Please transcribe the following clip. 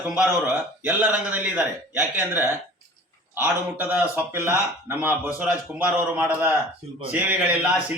ಕುಂಬಾರ್ ಅವರು ಎಲ್ಲ ರಂಗದಲ್ಲಿ ಇದ್ದಾರೆ. ಯಾಕೆ ಅಂದ್ರೆ ಆಡು ಮುಟ್ಟದ ಸೊಪ್ಪಿಲ್ಲ, ನಮ್ಮ ಬಸವರಾಜ್ ಕುಂಬಾರ್ ಅವರು ಮಾಡದ ಸೇವೆಗಳಿಲ್ಲ.